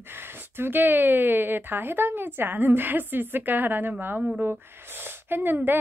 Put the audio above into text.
두 개에 다 해당하지 않은데 할 수 있을까라는 마음으로 했는데.